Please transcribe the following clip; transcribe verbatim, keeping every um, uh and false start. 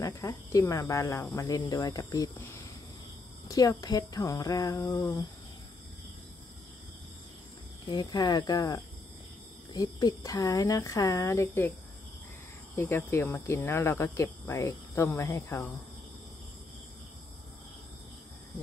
นะคะ ที่มาบ้านเรามาเล่นด้วยกับพี่ เขี้ยวเพชรของเรา โอเคค่ะก็ รีบปิดท้ายนะคะเด็กๆที่กาฟิลมากินเนาะเราก็เก็บไว้ต้มไว้ให้เขา